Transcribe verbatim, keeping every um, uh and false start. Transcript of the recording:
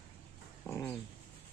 হুম।